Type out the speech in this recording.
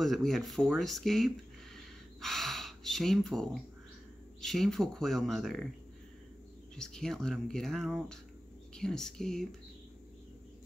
Was it we had 4 escape? Shameful. Shameful quail mother. Just can't let them get out. Can't escape.